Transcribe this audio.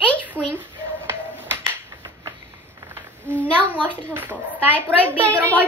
Enfim. Não mostre essas fotos, tá? É proibido, não pode.